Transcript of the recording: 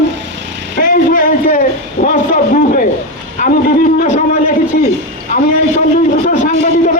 Page রয়েছে WhatsApp গ্রুপে। আমি বিভিন্ন সময় লিখেছি। আমি এই 40 বছর সাংবাদিকতা।